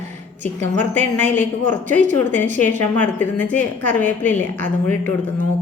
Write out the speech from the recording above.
Chicken വറുത്ത എണ്ണയിലേക്ക് കുറച്ച് ഒഴിച്ചു കൊടുത്തതിന് ശേഷം അടുത്തിരുന്ന കറിവേപ്പിലില്ലേ അതും കൂടി ഇട്ട് കൊടുത്തു.